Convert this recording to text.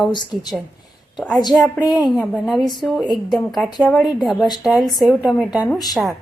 House kitchen. તો આજે આપણે અહીંયા બનાવીશું એકદમ કાઠિયાવાડી ઢાબા સ્ટાઇલ સેવ ટમેટાનું શાક.